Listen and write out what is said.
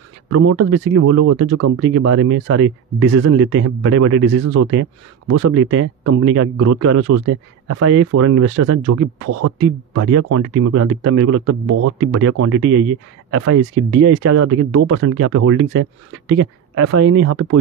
Promoters basically वो लोग होते हैं जो कंपनी के बारे में सारे डिसीजन लेते हैं, बड़े बड़े डिसीजन होते हैं वो सब लेते हैं, कंपनी का ग्रोथ के बारे में सोचते हैं। FII foreign investors हैं जो कि बहुत ही बढ़िया क्वांटिटी मेरे को यहाँ दिखता है, मेरे को लगता है बहुत ही बढ़िया क्वांटिटी है ये FII की। DII की अगर आप देखें 2% की यहाँ पे होल्डिंग्स है, ठीक है। FII ने यहाँ पे।